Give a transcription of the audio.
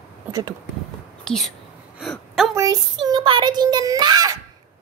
Onde eu tô? Que isso? É um bercinho, para de enganar!